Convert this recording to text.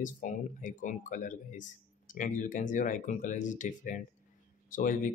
Phone icon color guys, and you can see your icon color is different. So guys, we